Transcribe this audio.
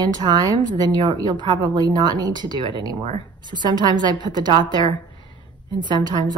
Times, then you'll probably not need to do it anymore. So sometimes I put the dot there and sometimes